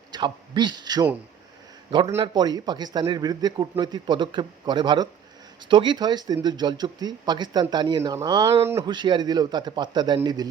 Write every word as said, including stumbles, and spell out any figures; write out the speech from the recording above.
ছাব্বিশ জন। ঘটনার পরই পাকিস্তানের বিরুদ্ধে কূটনৈতিক পদক্ষেপ করে ভারত। স্থগিত হয় সিন্ধু জল চুক্তি। পাকিস্তান তা নিয়ে নানান হুঁশিয়ারি দিলেও তাতে পাত্তা দেননি দিল্লি।